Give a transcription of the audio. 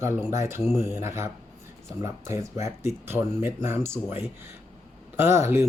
ก็ลงได้ทั้งมือนะครับสำหรับ Press Wax ติดทนเม็ดน้ำสวย เออลืม